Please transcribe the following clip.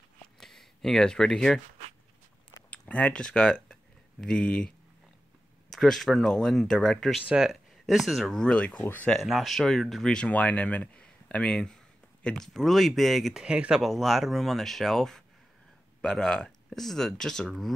Hey guys, Brady here. I just got the Christopher Nolan director's set. This is a really cool set, and I'll show you the reason why in a minute. I mean, it's really big. It takes up a lot of room on the shelf, but this is just a